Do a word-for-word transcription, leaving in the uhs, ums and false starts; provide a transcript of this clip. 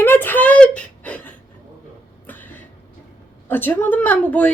Mehmet, help! Açamadım ben bu boyayı.